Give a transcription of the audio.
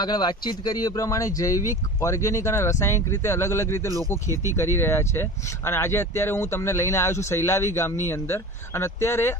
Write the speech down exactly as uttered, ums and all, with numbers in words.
આગળ વાતચીત કરી એ પ્રમાણે જૈવિક, ઓર્ગેનિક અને રાસાયણિક રીતે અલગ અલગ રીતે લોકો ખેતી કરી રહ્યા છે. અને આજે અત્યારે હું તમને લઈને આવ્યો છું સૈલાવી ગામની અંદર અને અત્યારે.